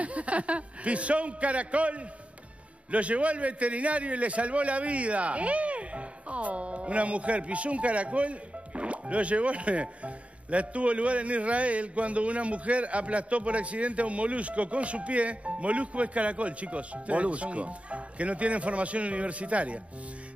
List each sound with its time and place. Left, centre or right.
0.0 s a man's voice: right